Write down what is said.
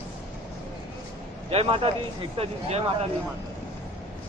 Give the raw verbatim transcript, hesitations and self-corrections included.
जय माता दी एकता जी, जय माता दी।